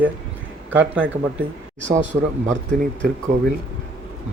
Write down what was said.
Katnaickenpatti Mahishasura Mardini Thirukkovil.